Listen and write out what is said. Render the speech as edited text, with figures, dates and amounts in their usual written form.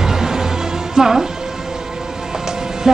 12.